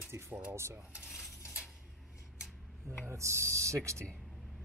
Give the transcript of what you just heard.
54 also. That's 60.